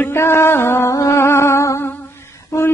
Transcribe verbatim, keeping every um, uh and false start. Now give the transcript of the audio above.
उल्टा।